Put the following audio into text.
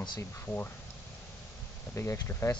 See before. A big extra fast.